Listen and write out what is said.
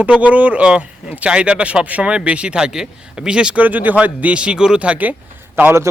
ছোট গরুর চাহিদাটা সবসময় বেশি থাকে, বিশেষ করে যদি হয় দেশি গরু থাকে তাহলে তো।